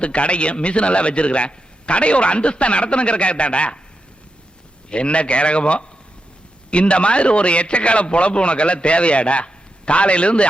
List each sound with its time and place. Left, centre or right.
0.0 s a man's voice: left
4.9 s a man's voice: left